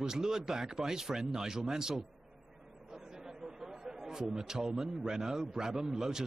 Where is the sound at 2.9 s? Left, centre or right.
Centre.